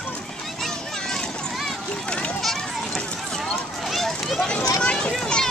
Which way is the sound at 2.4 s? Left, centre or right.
Centre.